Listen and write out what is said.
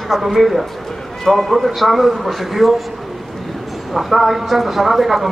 Εκατομμύρια. Το πρώτο εξάμηνο του 2022 αυτά άγγιξαν τα 40 εκατομμύρια.